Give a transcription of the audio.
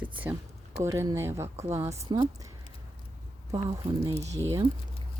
Коренева класна, пагони є.